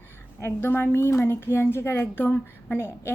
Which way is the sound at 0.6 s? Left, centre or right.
Left.